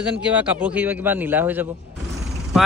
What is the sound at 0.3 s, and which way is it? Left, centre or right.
A man's voice, centre.